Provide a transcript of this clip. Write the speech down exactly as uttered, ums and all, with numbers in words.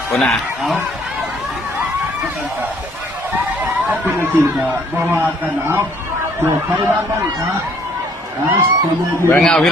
คนน่ะ เอา เป็นสิ่งก็บ่ว่ากันเอาโจกไปบ้านบ้านครับ นะ เบิ่งเอาพี่.